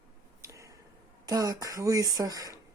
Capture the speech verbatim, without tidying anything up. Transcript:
Так, высох.